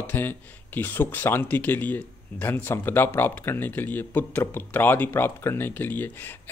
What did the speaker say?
हैं कि सुख शांति के लिए, धन संपदा प्राप्त करने के लिए, पुत्र पुत्रादि प्राप्त करने के लिए,